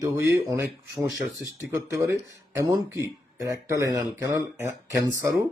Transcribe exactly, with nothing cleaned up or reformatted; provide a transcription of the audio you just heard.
হয়ে অনেক সমস্যার সৃষ্টি করতে পারে, এমনকি rectal anal canal ক্যান্সারও।